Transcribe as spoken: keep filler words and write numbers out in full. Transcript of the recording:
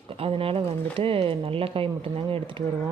அதனால் வந்துட்டு நல்ல காய் மட்டும்தாங்க எடுத்துகிட்டு வருவோம்.